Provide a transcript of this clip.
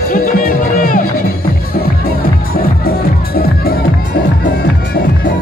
Sırtımı yıkılıyor.